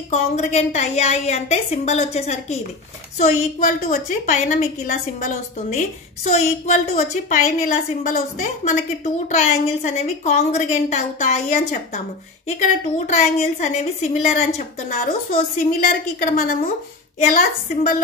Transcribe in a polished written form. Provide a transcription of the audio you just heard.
Congruent అయ్యాయి అంటే symbol వచ్చేసరికి ఇది. So equal to వచ్చి పైన మీకు ఇలా సింబల్ వస్తుంది. So equal to వచ్చి పైన ఇలా సింబల్ వస్తే మనకి టూ ట్రయాంగిల్స్ అనేవి కాంగ్రిగెంట్ అవుతాయి అని చెప్తాము. ఇక్కడ టూ ట్రయాంగిల్స్ అనేవి సిమిలర్ అని చెప్తున్నారు. సో సిమిలర్కి ఇక్కడ మనము ఎలా సింబల్